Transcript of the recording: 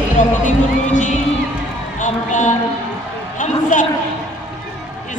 द्रौपदी मुर्मू जी, आपका हम सब।